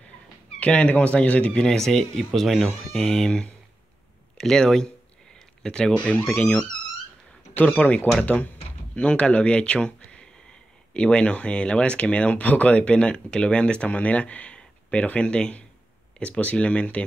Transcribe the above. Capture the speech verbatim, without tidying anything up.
¿Qué onda, gente? ¿Cómo están? Yo soy Tipino S y pues bueno, eh, el día de hoy les traigo un pequeño tour por mi cuarto. Nunca lo había hecho y bueno, eh, la verdad es que me da un poco de pena que lo vean de esta manera, pero gente, es posiblemente